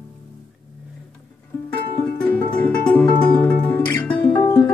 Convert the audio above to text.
(no speech)